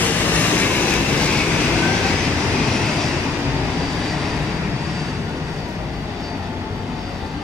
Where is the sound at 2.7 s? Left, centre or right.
Centre.